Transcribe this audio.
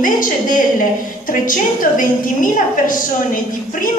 Invece delle 320.000 persone di prima